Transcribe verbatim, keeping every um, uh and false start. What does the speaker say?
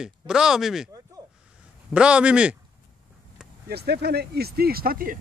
Bravo, Mimi. Bravo, Mimi. Jer Stefane, iz tih šta ti je?